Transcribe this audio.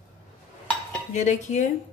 ये देखिए।